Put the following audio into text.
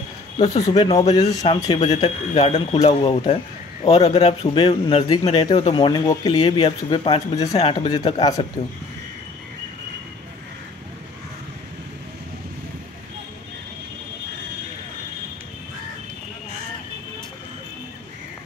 दोस्तों सुबह 9 बजे से शाम 6 बजे तक गार्डन खुला हुआ होता है और अगर आप सुबह नज़दीक में रहते हो तो मॉर्निंग वॉक के लिए भी आप सुबह 5 बजे से 8 बजे तक आ सकते हो।